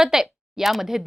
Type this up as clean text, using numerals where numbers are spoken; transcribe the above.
यामध्ये.